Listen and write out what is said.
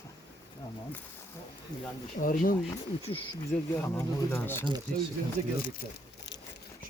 Tamam. Arının uçuş güzergahında Tamam, huylansın. Hiç sıkıntı yok. Gelecekler.